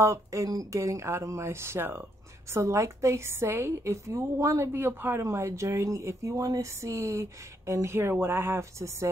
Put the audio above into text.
Up and getting out of my shell. So like they say, if you want to be a part of my journey, if you want to see and hear what I have to say,